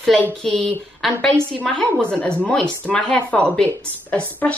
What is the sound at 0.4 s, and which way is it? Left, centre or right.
Speech, centre.